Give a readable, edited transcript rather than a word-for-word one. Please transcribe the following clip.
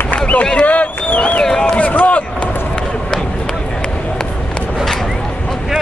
Go, kids! Be strong!